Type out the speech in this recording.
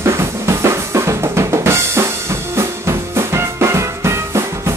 (no speech)